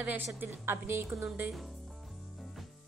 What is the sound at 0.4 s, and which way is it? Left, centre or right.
Speech, right.